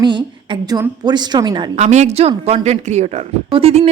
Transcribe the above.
আমি একজন পরিশ্রমী নারী, আমি একজন কন্টেন্ট ক্রিয়েটর। প্রতিদিনের।